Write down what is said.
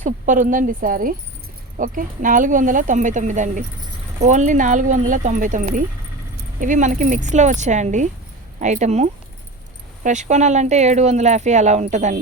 Super ఉందండి sari. Okay, 499 అండి, only 499. ఇవి మనకి మిక్స్లో వచ్చాయండి ఐటము. ఫ్రెష్ కొనాలంటే 750 అలా ఉంటుందండి.